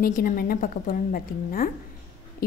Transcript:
இன்றைக்கி நம்ம என்ன பார்க்க போகிறோம்னு பார்த்தீங்கன்னா,